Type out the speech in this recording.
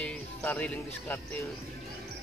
Sariling diskarte yun.